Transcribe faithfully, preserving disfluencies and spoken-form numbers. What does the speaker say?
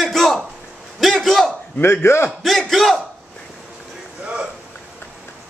Nigga! Nigga! Nigga! Nigga!